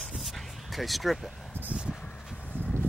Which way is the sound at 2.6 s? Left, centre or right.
Left.